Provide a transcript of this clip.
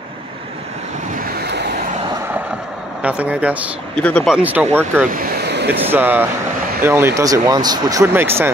Nothing, I guess. Either the buttons don't work or it only does it once, which would make sense.